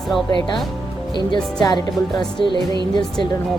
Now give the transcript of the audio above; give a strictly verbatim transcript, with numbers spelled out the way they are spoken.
Narasaraopet Angels charitable trust లేదా angels children home.